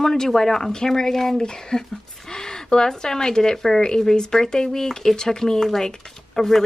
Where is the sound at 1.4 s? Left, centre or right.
Left.